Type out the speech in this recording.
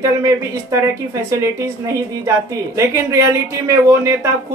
में भी इस तरह की फैसिलिटीज नहीं दी जाती। लेकिन रियलिटी में वो नेता।